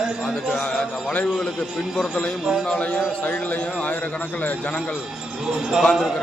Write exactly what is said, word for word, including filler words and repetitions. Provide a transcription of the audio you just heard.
அதுக்கு அந்த வளைவுகளுக்கு பின்புறத்துலையும் முன்னாலையும் சைடுலையும் ஆயிரக்கணக்கில் ஜனங்கள் உட்கார்ந்துருக்கிற.